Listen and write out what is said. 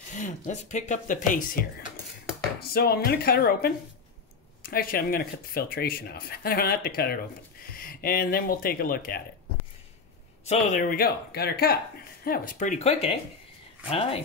Let's pick up the pace here. So I'm going to cut her open. Actually, I'm going to cut the filtration off. I don't have to cut it open. And then we'll take a look at it. So there we go. Got her cut. That was pretty quick, eh? I